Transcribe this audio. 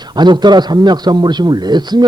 아뇩다라 삼먁삼보리심을 냈으면.